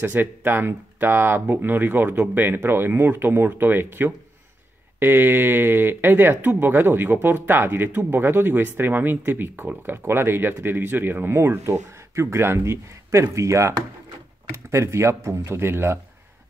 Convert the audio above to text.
70, boh, non ricordo bene, però è molto molto vecchio, ed è a tubo catodico, portatile, tubo catodico estremamente piccolo. Calcolate che gli altri televisori erano molto più grandi per via appunto della